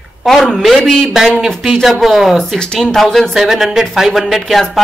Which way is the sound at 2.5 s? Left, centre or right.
Centre.